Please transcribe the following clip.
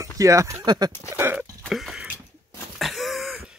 Yeah.